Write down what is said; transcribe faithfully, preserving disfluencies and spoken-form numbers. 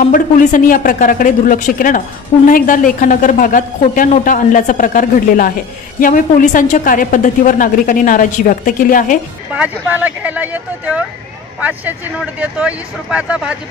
अंबड पोलिसांनी या प्रकाराकडे दुर्लक्ष केल्यानं पुन्हा एकदा लेखानगर भागात खोट्या नोटा आणल्याचा प्रकार घडलेला आहे. यामुळे पोलिसांच्या कार्यपद्धतीवर नागरिकांनी नाराजी व्यक्त केली आहे. भाजीपाला घ्यायला येतो तो पाचशेची नोट देतो, वीस रुपयाचा भाजी.